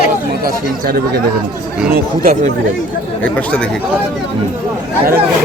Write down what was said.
মাথা, শিং চারিদিকে দেখেন, কোনো খুঁত আছে নাকি ভাই? এই পাশটা দেখি। চারিদিকে।